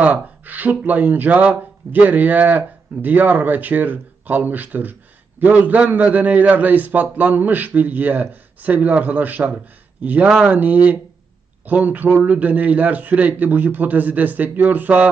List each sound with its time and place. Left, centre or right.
0.0 s speech: right
10.5 s speech: right